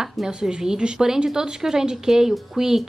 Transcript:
né, os seus vídeos. Porém, de todos que eu já indiquei, o Quick,